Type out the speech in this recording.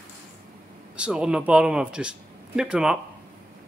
So on the bottom I've just nipped them up.